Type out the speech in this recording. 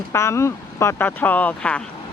ปั๊มปตทค่ะ